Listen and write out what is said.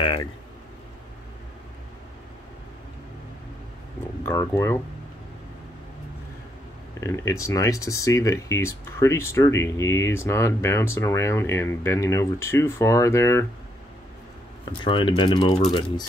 Little gargoyle. And it's nice to see that he's pretty sturdy. He's not bouncing around and bending over too far there. I'm trying to bend him over, but he's